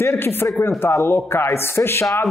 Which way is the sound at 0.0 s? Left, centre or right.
Left.